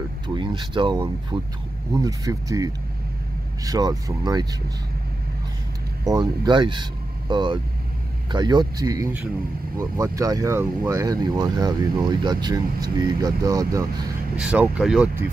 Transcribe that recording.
To install and put 150 shot from nitrous on, guys. Coyote engine, what I have, what anyone have, you know, you got Gen 3, you got da, it's all Coyote.